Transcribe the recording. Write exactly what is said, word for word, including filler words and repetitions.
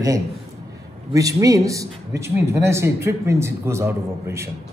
Again, which means, which means when I say trip means it goes out of operation.